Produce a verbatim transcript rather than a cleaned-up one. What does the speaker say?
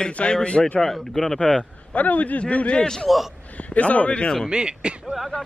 Ray, try it. Go down the path. Why don't we just do this? She up. It's already cement.